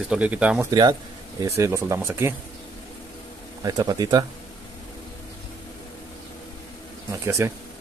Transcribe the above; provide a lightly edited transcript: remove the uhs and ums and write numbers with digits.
Resistor que quitamos, triac, ese lo soldamos aquí, a esta patita, aquí así.